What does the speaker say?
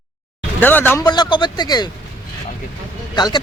দাদা, দাম বললা কবে থেকে? কালকে।